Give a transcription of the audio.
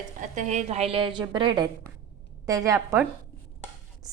आता हे राहिलेले जे ब्रेड आहेत त्याचे आपण.